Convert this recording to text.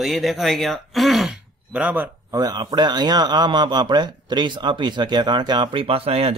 એ દેખાઈ ગયા, બરાબર. હવે આપણે અહીંયા આ માપ આપણે 30 આપી શકીએ, કારણ કે આપણી પાસે અહીંયા.